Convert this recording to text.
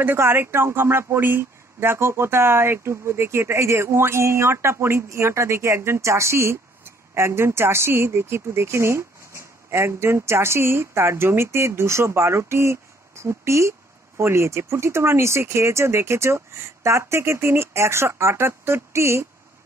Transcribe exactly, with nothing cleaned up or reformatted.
দেখো আরেকটা অঙ্ক আমরা পড়ি। দেখো কোথায় একটু দেখি, এটা এই যে ইয়রটা পড়ি, ইয়রটা দেখি। একজন চাষি, একজন চাষি দেখি একটু দেখে নি। একজন চাষি তার জমিতে দুশো বারোটি ফুটি ফলিয়েছে। ফুটি তোমরা নিশ্চয়ই খেয়েছো, দেখেছো। তার থেকে তিনি একশো আটাত্তরটি।